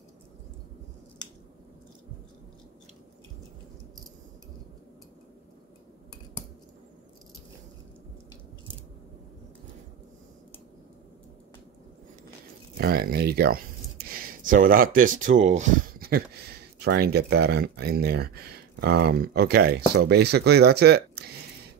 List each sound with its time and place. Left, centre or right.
12.7 s speech: right